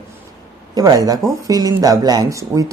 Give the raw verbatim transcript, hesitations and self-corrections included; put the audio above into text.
এবার আছে দেখো, Fill in the blanks with.